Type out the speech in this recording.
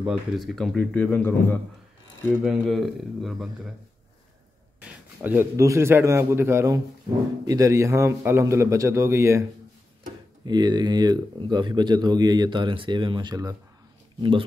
बाद फिर इसकी कंप्लीट ट्यूबिंग करूँगा। ट्यूबिंग ज़रा बंद करें। अच्छा, दूसरी साइड मैं आपको दिखा रहा हूँ, इधर यहाँ अल्हम्दुलिल्लाह बचत हो गई है। ये देखें, ये काफ़ी बचत हो गई है, ये तारें सेव है माशाल्लाह। बस।